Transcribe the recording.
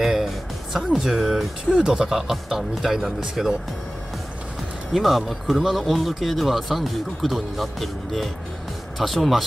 39度とかあったみたいなんですけど、今は車の温度計では36度になってるんで、多少マシ。